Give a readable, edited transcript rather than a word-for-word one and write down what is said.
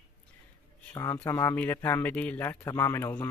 Şu an tamamıyla pembe değiller. Tamamen olgun.